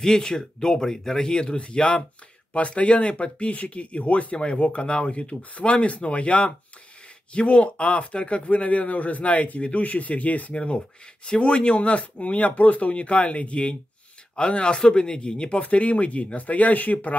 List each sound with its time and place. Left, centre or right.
0.0 s speech: left
4.4 s speech: left
10.5 s speech: left
15.6 s speech: left